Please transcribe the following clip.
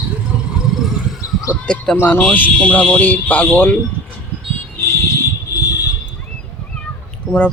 প্রত্যেকটা মানুষ কুমড়া বড়ির পাগল। কুমড়া।